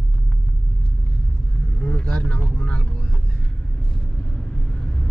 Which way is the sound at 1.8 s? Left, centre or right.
Left.